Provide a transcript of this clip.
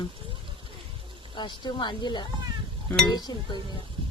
First మంజుల వేసింది పొయ్యి మీద.